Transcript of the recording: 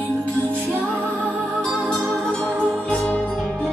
Confiar.